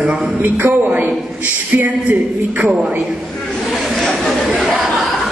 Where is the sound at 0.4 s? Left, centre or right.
Right.